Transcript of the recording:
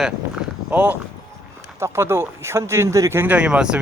딱 봐도 현지인들이 굉장히 많습니다.